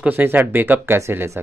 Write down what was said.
को सही साथ बैकअप कैसे ले सकते।